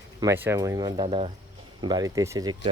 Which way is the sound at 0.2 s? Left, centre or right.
Centre.